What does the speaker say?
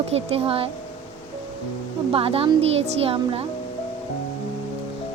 খেতে হয়। বাদাম দিয়েছি আমরা।